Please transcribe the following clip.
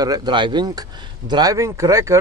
Driving record.